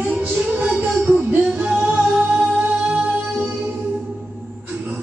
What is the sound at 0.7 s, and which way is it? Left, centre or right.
Music, right.